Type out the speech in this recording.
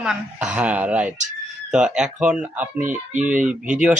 হ্যাঁ, রাইট। তো এখন আপনি এই ভিডিও।